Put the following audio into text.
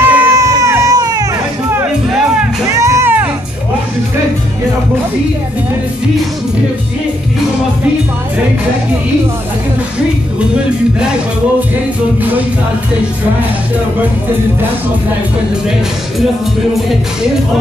Yeah! Get up on feet, to Tennessee, to PFC, keep on my feet, lay back and eat, I get the street, it was good if you black, but okay, so you know you gotta stay strapped. Should I work to that's my black president, you know, we don't get in.